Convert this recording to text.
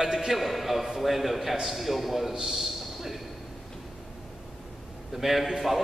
That the killer of Philando Castile was acquitted. The man who followed